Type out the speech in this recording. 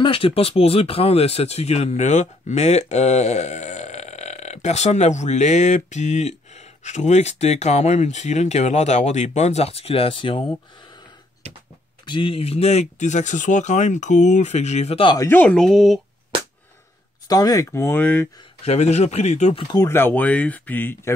Moi, j'étais pas supposé prendre cette figurine-là, mais personne la voulait, puis je trouvais que c'était quand même une figurine qui avait l'air d'avoir des bonnes articulations. Puis il venait avec des accessoires quand même cool, fait que j'ai fait: Ah, YOLO! Tu t'en viens avec moi. J'avais déjà pris les deux plus cool de la wave, puis il y